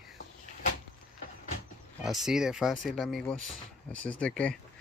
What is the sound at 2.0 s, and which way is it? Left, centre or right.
Speech, centre.